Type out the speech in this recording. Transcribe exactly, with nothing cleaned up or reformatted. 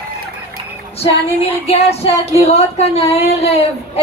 שאני נרגשת לראות כאן הערב.